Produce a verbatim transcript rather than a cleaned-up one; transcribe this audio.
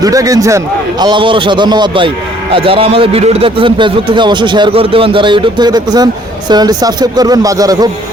দুইটা কিনছেন, আল্লাহ ভরসা। ধন্যবাদ ভাই। আর যারা আমাদের ভিডিওটি দেখতেছেন ফেসবুক থেকে, অবশ্যই শেয়ার করে দেবেন। যারা ইউটিউব থেকে দেখতেছেন, চ্যানেলটি সাবস্ক্রাইব করবেন। বাজারে খুব।